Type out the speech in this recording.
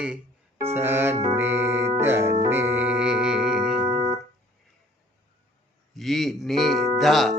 స ని ద ని ఈ ని ద.